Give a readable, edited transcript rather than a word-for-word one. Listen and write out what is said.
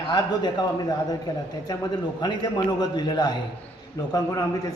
आज जो देखाव आम्ही सादर केला, त्याच्यामध्ये लोकांनी जे मनोगत लिहिलेलं आहे, लोकांकडून आम्ही ते.